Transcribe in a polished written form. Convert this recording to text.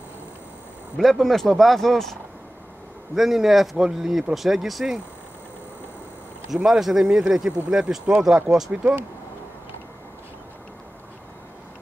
Βλέπουμε στο βάθος, δεν είναι εύκολη η προσέγγιση. Ζουμάρεσε Δημήτρη εκεί που βλέπεις το δρακόσπιτο.